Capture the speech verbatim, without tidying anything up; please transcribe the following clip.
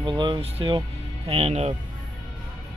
Below still, and uh,